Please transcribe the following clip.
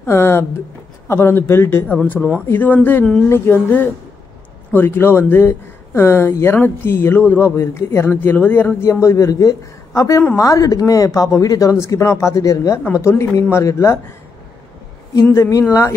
அப்புறம் வந்து பெல்ட்டு அப்படின்னு சொல்லுவோம். இது வந்து இன்னைக்கு வந்து ஒரு கிலோ வந்து 270 ரூபா போயிருக்கு. 270, 280 போயிருக்கு. அப்படியே நம்ம மார்க்கெட்டுக்குமே பார்ப்போம். வீடியோ தொடர்ந்து ஸ்கிப் பண்ணாமல் பார்த்துக்கிட்டே இருங்க. நம்ம தொண்டி மீன் மார்க்கெட்டில் இந்த மீன்லாம்.